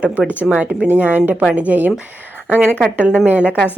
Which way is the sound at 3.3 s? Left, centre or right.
Right.